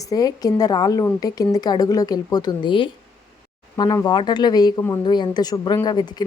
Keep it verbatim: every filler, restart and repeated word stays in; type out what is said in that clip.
కింద రాళ్ళు ఉంటే కిందకి అడుగులోకి వెళ్ళిపోతుంది. మనం వాటర్లో వేయకముందు ఎంత శుభ్రంగా వెతికి.